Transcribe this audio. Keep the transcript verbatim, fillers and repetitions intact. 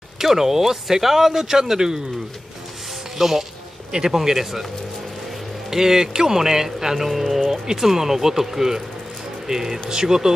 今日のセカンドチャンネル、どうもエテポンゲです。えー、今日もね、あのー、いつものごとく、えーと、仕事。